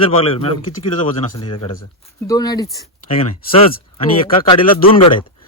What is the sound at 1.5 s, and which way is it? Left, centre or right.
Speech, left.